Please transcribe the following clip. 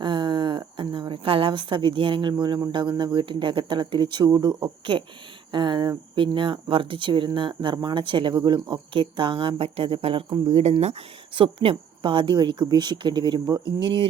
എന്താ പറയുക, കാലാവസ്ഥാ വ്യതിയാനങ്ങൾ മൂലമുണ്ടാകുന്ന വീട്ടിന്റെ അകത്തളത്തിൽ ചൂട് ഒക്കെ, പിന്നെ വർദ്ധിച്ചു വരുന്ന നിർമ്മാണ ചെലവുകളും ഒക്കെ താങ്ങാൻ പറ്റാതെ പലർക്കും വീടെന്ന സ്വപ്നം പാതി വഴിക്ക് ഉപേക്ഷിക്കേണ്ടി വരുമ്പോൾ ഇങ്ങനെയൊരു.